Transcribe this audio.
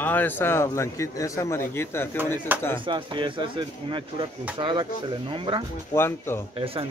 Ah, esa blanquita, esa amarillita, qué bonita está. Esa sí, esa es una hechura cruzada que se le nombra. ¿Cuánto? Esa en